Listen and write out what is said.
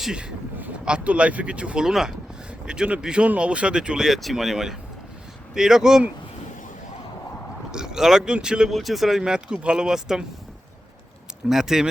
আর তো লাইফে কিছু হলো না, এর জন্য ভীষণ অবসাদে চলে যাচ্ছি মাঝে মাঝে। তো এরকম আর একজন ছেলে বলছে, স্যার আমি ম্যাথ খুব ভালোবাসতাম, ম্যাথে।